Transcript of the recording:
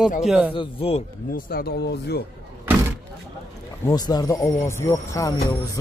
Zo'r, mostlarda ovoz yo'q. Mostlarda ovoz yo'q, hamma yo'q.